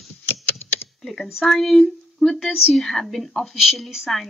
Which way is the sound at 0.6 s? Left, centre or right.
Left.